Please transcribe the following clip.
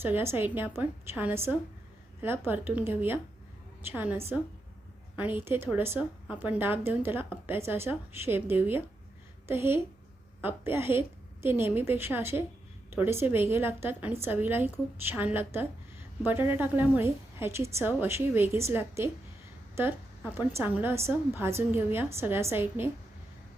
सगळ्या साईडने आपण छान असं ह्याला परतून घेऊया छान असं. आणि इथे थोडंसं आपण दाब देऊन त्याला अप्प्याचा असा शेप देऊया. तर हे अप्पे आहेत ते नेहमीपेक्षा असे थोडेसे वेगळे लागतात आणि चवीलाही खूप छान लागतात. बटाटा टाकल्यामुळे ह्याची चव अशी वेगळीच लागते. तर आपण चांगलं असं भाजून घेऊया सगळ्या साईडने.